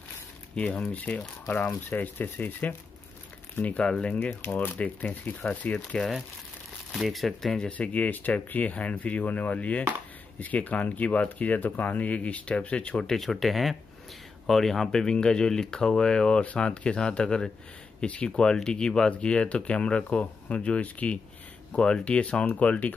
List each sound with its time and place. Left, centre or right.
0.6 s speech: left
0.9 s speech: left
1.9 s speech: left
3.6 s speech: left
4.5 s speech: left
5.9 s speech: left
6.9 s speech: centre
7.7 s speech: left
12.9 s speech: centre
13.2 s speech: centre; by 22.5 s left
22.5 s speech: left